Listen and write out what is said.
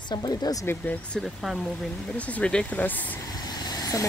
Somebody does live there. See the fan moving, but this is ridiculous.